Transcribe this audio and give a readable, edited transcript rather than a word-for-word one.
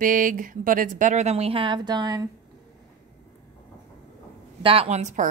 big, but it's better than we have done. That one's perfect.